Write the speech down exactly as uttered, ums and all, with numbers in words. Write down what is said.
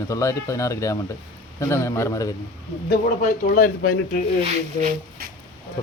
തൊള്ളായിരത്തി പതിനാറ് ഗ്രാമുണ്ട്. എന്താ അങ്ങനെ മാറി മാറി വരുന്നത്? ഇതിവിടെ പ- തൊള്ളായിരത്തി പതിനെട്ട് ഇത്.